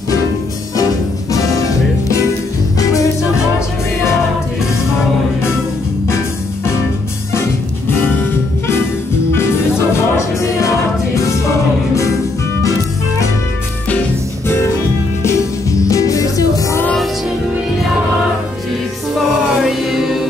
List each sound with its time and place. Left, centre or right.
2.8 s music: left
9.3 s music: left
15.9 s music: left
19.1 s music: centre